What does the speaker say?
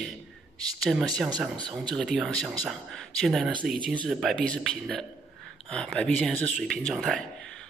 这么向上，从这个地方向上，现在呢是已经是摆臂是平的，啊，摆臂现在是水平状态。